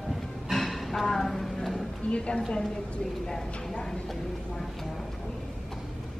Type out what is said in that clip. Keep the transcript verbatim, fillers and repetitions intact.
Um, you can send it to Daniela, with one L, please.